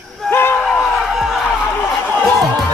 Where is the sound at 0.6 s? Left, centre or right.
Centre.